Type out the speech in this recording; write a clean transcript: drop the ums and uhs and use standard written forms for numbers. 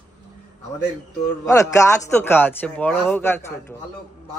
আমাদের তোর কাজ তো কাজ, সে বড় হোক আর ছোট। ভালো।